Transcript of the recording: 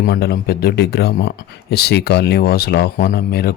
మండలం పెద్దొడ్డి గ్రామ SC colony వాసుల ఆహ్వానం మేరకు.